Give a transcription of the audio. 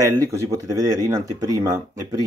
Così potete vedere in anteprima e prima.